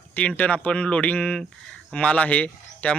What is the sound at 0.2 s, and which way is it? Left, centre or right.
A man's voice, left.